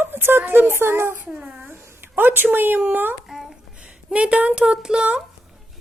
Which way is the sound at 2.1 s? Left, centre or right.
Right.